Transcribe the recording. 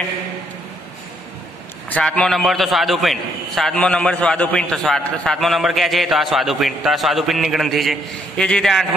સાતમો નંબર તો સ્વાદુપિંડ, સાતમો નંબર સ્વાદુપિંડ. તો સાતમો નંબર ક્યાં છે? તો આ સ્વાદુપિંડ, તો આ સ્વાદુપિંડની ગ્રંથિ છે. એ જ રીતે આઠમો.